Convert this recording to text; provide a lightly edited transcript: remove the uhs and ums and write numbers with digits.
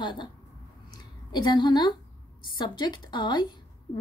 هذا. إذا هنا subject I.